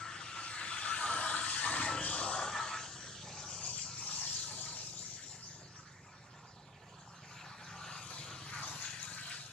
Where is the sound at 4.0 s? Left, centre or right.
Left.